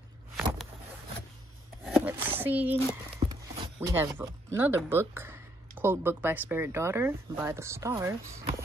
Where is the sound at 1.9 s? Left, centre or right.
Centre.